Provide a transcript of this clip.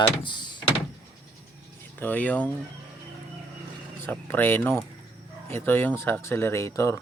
Ito yung sa preno. Ito yung sa accelerator.